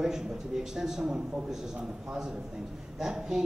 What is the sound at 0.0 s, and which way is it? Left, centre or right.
Speech, centre.